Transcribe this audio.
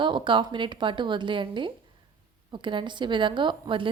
ఒక half minute పాటు వదిలేయండి. ఓకేనండి. ఈ విధంగా వదిలే.